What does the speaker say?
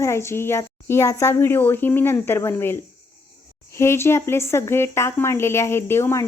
भरायची याचा व्हिडिओही मी नंतर बनवेल. हे जे आपले सगळे टाक मांडलेले आहेत, देव मांडले.